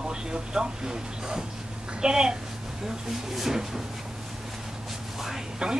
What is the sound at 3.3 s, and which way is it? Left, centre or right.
Speech, centre.